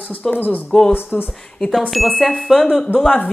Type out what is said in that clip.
Todos os gostos. Então, se você é fã do La.